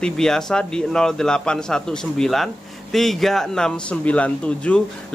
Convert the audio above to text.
Biasa di 0819 3697.